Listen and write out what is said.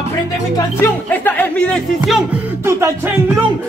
Aprende mi canción, esta es mi decisión. Tuta Shenlong.